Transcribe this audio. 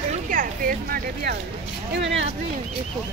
એવું ક્યાં ફેસ માટે બી આવે. એ મને આપને એક.